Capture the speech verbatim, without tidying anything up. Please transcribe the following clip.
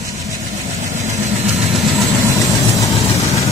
(no speech)